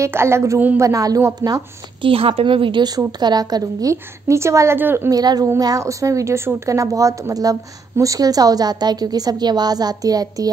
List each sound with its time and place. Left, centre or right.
0.0 s a woman's voice: right
2.0 s a woman's voice: right
3.1 s a woman's voice: right
3.9 s a woman's voice: right
5.1 s a woman's voice: right